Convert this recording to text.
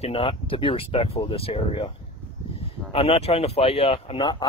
Not to be respectful of this area. I'm not trying to fight you. I'm not.